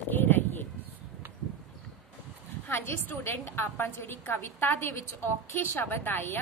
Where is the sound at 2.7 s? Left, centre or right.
Left.